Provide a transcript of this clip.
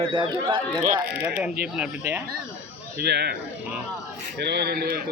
జత ఎంత చెప్పినారు పెద్దయ్య? ఇవే 22,000.